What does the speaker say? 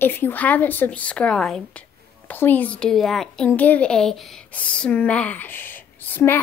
If you haven't subscribed, please do that and give a smash